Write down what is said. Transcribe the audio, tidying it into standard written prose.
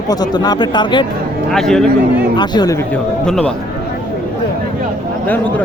75 না, আপনার টার্গেট? 80 হলে। 80 হলে বিক্রি হবে। ধন্যবাদ। দেখেন বন্ধুরা।